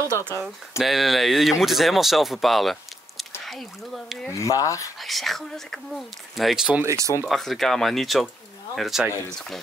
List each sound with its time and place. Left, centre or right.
0.7 s speech: centre
4.3 s speech: left
5.0 s speech: centre
6.8 s speech: right
7.2 s speech: centre